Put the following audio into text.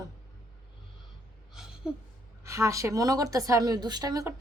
হাসে, মনে করতেছে আমি দুষ্টামি করতে।